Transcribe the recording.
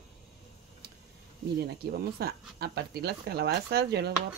Miren, aquí vamos a partir las calabazas. Yo las voy a